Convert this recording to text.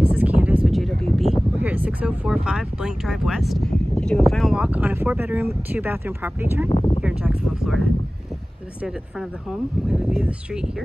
This is Candace with JWB. We're here at 6045 Blank Drive West to do a final walk on a 4-bedroom, 2-bathroom property turn here in Jacksonville, Florida. We stand at the front of the home. We have a view of the street here.